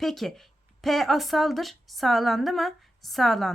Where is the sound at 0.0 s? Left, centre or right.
Centre.